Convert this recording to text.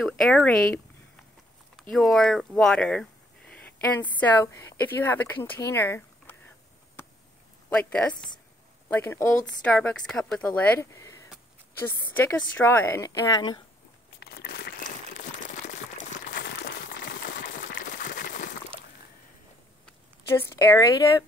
To aerate your water. And so if you have a container like this, like an old Starbucks cup with a lid, just stick a straw in and just aerate it.